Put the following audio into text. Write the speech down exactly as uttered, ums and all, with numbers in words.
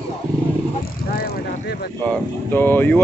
तो यू.